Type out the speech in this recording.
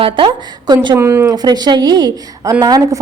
తర్వాత కొంచెం ఫ్రెష్ అయ్యి నాన్నకు.